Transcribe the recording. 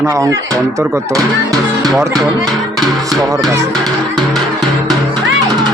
অন্তর্গত বরতল শহরবাসী।